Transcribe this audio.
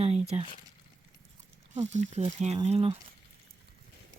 จ้ะ โอ้ เพิ่นเกิดแห้งแฮงเนาะ